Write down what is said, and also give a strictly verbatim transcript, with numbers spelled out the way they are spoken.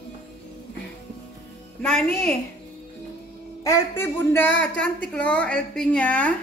Nah ini L P Bunda, cantik loh L P-nya.